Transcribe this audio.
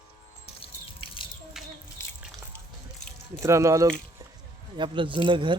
मित्रांनो, आलो हे आपलं जुनं घर.